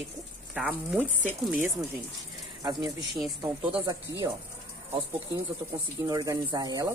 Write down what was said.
Tá muito seco mesmo, gente. As minhas bichinhas estão todas aqui, ó. Aos pouquinhos eu tô conseguindo organizar elas.